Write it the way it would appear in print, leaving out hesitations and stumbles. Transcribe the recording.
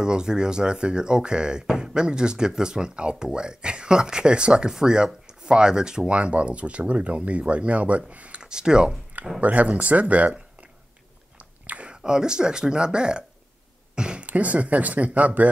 Of those videos that I figured, okay, let me just get this one out the way. Okay, so I can free up 5 extra wine bottles, which I really don't need right now, but still. But having said that, this is actually not bad. This is actually not bad.